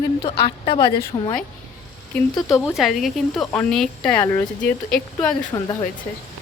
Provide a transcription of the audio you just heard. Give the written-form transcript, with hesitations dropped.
কিন্তু 8টা বাজার সময়, কিন্তু তবু চারিদিকে কিন্তু অনেকটাই আলো রয়েছে, যেহেতু একটু আগে সন্ধ্যা হয়েছে।